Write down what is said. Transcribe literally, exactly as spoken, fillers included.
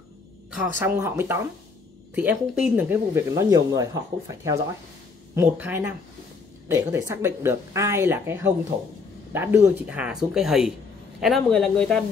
Họ xong họ mới tóm. Thì em cũng tin rằng cái vụ việc nó nhiều người họ cũng phải theo dõi một hai năm để có thể xác định được ai là cái hung thủ đã đưa chị Hà xuống cái hì. Em nói mọi người là người ta.